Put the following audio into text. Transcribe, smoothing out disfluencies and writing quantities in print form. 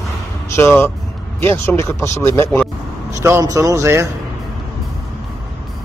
So, yeah, somebody could possibly make one. Storm tunnels here.